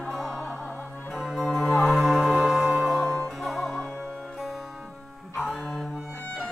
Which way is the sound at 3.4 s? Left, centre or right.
Centre.